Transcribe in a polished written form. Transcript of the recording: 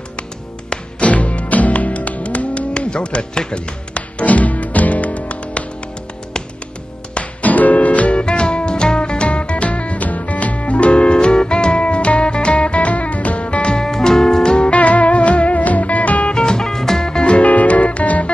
Don't that tickle you?